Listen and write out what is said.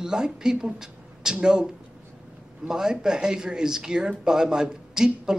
Like people to know my behavior is geared by my deep